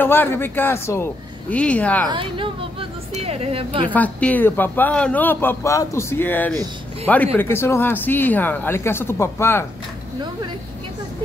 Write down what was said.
Barbie, ve caso. Hija. Ay, no, papá, tú sí eres de Qué fastidio, papá. No, papá, tú sí eres. Barbie, pero es que eso no es así, hija. Hazle caso a tu papá. No, pero es que qué fastidio.